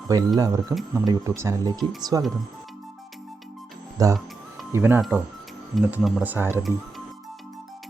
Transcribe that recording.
അപ്പോൾ എല്ലാവർക്കും നമ്മുടെ യൂട്യൂബ് ചാനലിലേക്ക് സ്വാഗതം. ദാ ഇവനാട്ടോ ഇന്നത്തെ നമ്മുടെ സാരഥി.